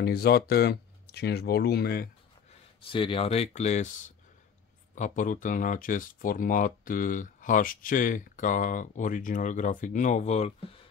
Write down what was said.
Organizată, 5 volume, seria Reckless, apărut în acest format HC ca Original Graphic Novel.